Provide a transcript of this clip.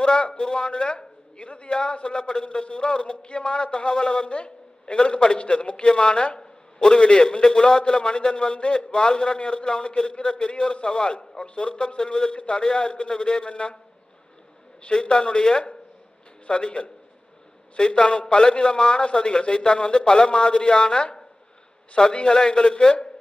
சூரா குர்ஆனில இறுதியாக சொல்லப்படுகின்ற சூரா ஒரு முக்கியமான தகவலை வந்து எங்களுக்கு படிச்சுட்டது. முக்கியமான ஒரு விடயம். இந்த உலகத்துல மனிதன் வந்து வாழ்கிற நேரத்தில் அவனுக்கு இருக்கிற பெரிய ஒரு சவால், அவன் சொர்க்கம் செல்வதற்கு தடையா இருக்கின்ற விடயம் என்ன? ஷைத்தானுடைய சதிகள். சைத்தான் பலவிதமான சதிகள், சைத்தான் வந்து பல மாதிரியான சதிகளை எங்களுக்கு